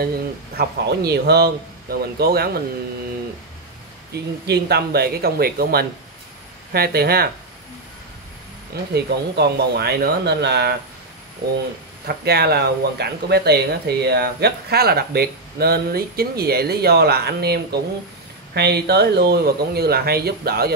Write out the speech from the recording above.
Học hỏi nhiều hơn, rồi mình cố gắng mình chuyên tâm về cái công việc của mình hai Tiền ha. Thì cũng còn bà ngoại nữa, nên là thật ra là hoàn cảnh của bé Tiền thì rất khá là đặc biệt, nên chính vì vậy lý do là anh em cũng hay tới lui và cũng như là hay giúp đỡ cho.